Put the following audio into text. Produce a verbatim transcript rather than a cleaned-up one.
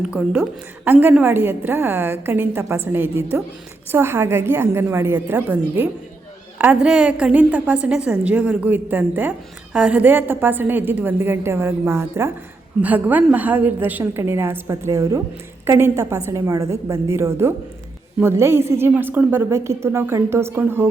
ಅಂದ್ಕೊಂಡು ಅಂಗನವಾಡಿ ಹತ್ರ ಕಣ್ಣಿನ ತಪಾಸಣೆ ಇದ್ದಿದ್ದು. ಸೊ ಹಾಗಾಗಿ ಅಂಗನವಾಡಿ ಹತ್ರ ಬಂದ್ವಿ. ಆದರೆ ಕಣ್ಣಿನ ತಪಾಸಣೆ ಸಂಜೆವರೆಗೂ ಇತ್ತಂತೆ. ಹೃದಯ ತಪಾಸಣೆ ಇದ್ದಿದ್ದು ಒಂದು ಗಂಟೆವರೆಗೆ ಮಾತ್ರ. ಭಗವಾನ್ ಮಹಾವೀರ್ ದರ್ಶನ್ ಕಣ್ಣಿನ ಆಸ್ಪತ್ರೆಯವರು ಕಣ್ಣಿನ ತಪಾಸಣೆ ಮಾಡೋದಕ್ಕೆ ಬಂದಿರೋದು. ಮೊದಲೇ E C G ಮಾಡಿಸ್ಕೊಂಡು ಬರಬೇಕಿತ್ತು, ನಾವು ಕಣ್ಣು ತೋರಿಸ್ಕೊಂಡು ಹೋಗಿ.